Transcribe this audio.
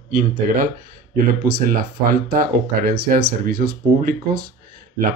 Integral. Yo le puse la falta o carencia de servicios públicos, la